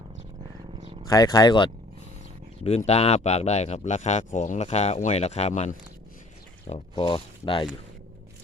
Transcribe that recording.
ใครๆก็ ลืมตาอ้าปากได้ครับ ราคาของราคาอ้อยราคามัน ก็พอได้อยู่